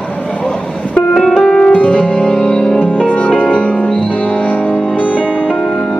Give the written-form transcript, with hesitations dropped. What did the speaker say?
(no speech)